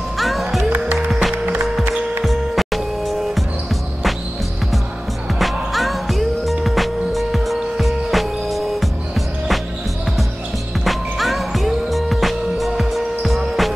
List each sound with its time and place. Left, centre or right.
0.2 s music: centre
0.7 s music: right
0.9 s music: centre
5.4 s music: centre
10.8 s music: centre